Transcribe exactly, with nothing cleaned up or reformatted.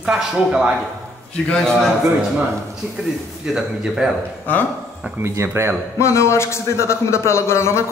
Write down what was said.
Cachorro aquela águia. Gigante, né? Gigante, mano. Você podia dar comidinha pra ela? Hã? A comidinha pra ela? Mano, eu acho que se tentar dar comida pra ela agora, ela não vai